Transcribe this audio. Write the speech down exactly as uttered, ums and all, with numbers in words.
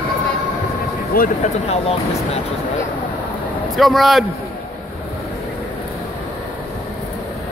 Well, it depends on how long this match is, right? Let's go, Murad.